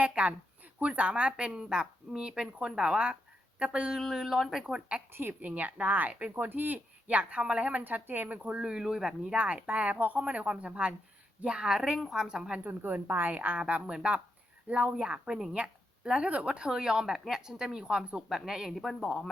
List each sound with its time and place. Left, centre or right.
0.2 s speech: right
4.1 s a woman's voice: centre
4.7 s speech: right
5.4 s speech: right
7.1 s speech: right
7.7 s speech: right
8.4 s speech: right
9.3 s speech: right
11.4 s a woman's voice: right
12.6 s a woman's voice: right
13.3 s speech: right
13.6 s speech: right
16.6 s a woman's voice: centre
18.8 s speech: centre